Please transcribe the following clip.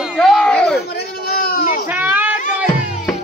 ମିଠା ଦହି।